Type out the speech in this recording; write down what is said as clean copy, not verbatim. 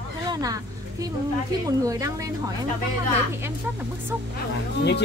Thế nên là khi một người đăng lên hỏi em thắc mắc đấy thì em rất là bức xúc. Như chị.